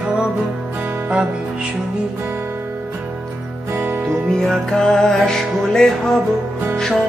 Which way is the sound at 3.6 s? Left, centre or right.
Right.